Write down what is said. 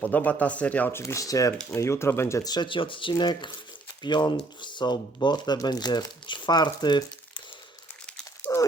Podoba ta seria. Oczywiście jutro będzie trzeci odcinek, w sobotę będzie czwarty. No.